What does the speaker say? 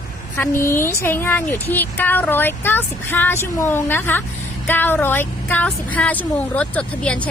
คันนี้ใช้งานอยู่ที่ 995 ชั่วโมงนะคะ 995 ชั่วโมง รถจดทะเบียนใช้